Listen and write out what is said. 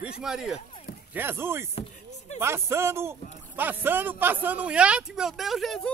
Vixe Maria! Jesus! Passando, passando, passando um iate, meu Deus, Jesus!